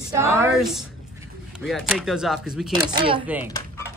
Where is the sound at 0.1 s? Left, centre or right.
Centre.